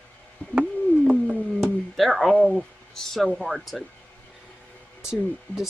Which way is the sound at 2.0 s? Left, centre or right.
Centre.